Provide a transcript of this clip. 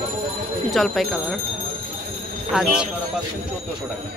জলপাই কালার। আচ্ছা। আপনারা পাচ্ছেন 1400 টাকা।